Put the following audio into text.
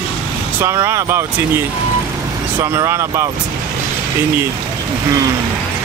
Suame roundabout nie. Suame roundabout nie.